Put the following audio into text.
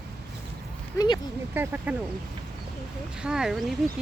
มันอยู่ อยู่ใกล้พระโขนงใช่ วันนี้พี่